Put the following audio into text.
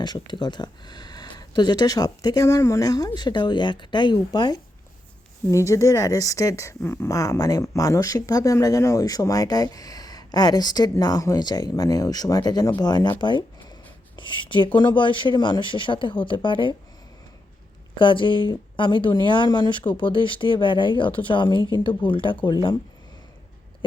সত্যি কথা। তো যেটা সব থেকে আমার মনে হয় সেটা ওই একটাই উপায়, নিজেদের অ্যারেস্টেড মানে মানসিকভাবে আমরা যেন ওই সময়টায় অ্যারেস্টেড না হয়ে যাই, মানে ওই সময়টা যেন ভয় না পাই। যে কোনো বয়সের মানুষের সাথে হতে পারে। কাজেই আমি দুনিয়ার মানুষকে উপদেশ দিয়ে বেড়াই, অথচ আমি কিন্তু ভুলটা করলাম।